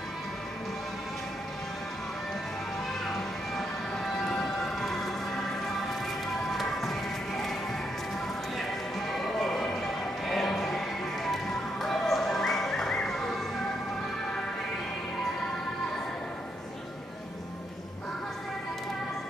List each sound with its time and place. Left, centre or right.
3.1 s music: centre
6.5 s music: centre
9.1 s music: centre
11.8 s a sound: centre